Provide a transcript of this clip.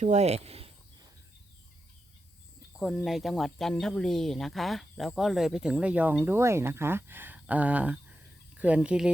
ช่วย คนในจังหวัดจันทบุรีนะคะ แล้วก็เลยไปถึงระยองด้วยนะคะ เขื่อนคีรี